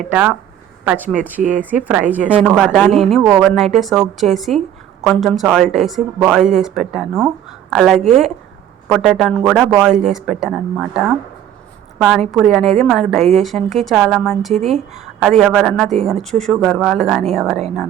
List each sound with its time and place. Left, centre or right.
0.0 s a woman's voice: centre
1.4 s speech: right
1.8 s a woman's voice: centre
11.9 s a woman's voice: centre